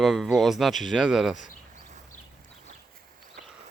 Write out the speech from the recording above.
Trzeba by było oznaczyć, nie? Zaraz.